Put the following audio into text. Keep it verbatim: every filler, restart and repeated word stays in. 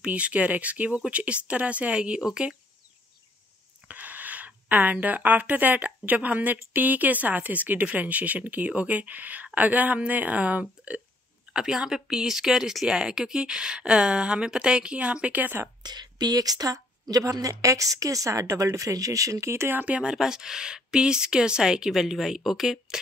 P square x की, वो कुछ इस तरह से आएगी। Okay, and after that जब हमने टी के साथ इसकी डिफ्रेंशिएशन की, ओके, अगर हमने uh, अब यहाँ पे पी स्क्वायर इसलिए आया क्योंकि आ, हमें पता है कि यहाँ पे क्या था, पी एक्स था। जब हमने x के साथ डबल डिफ्रेंशिएशन की तो यहाँ पे हमारे पास पी स्क्वायर साई की वैल्यू आई। ओके।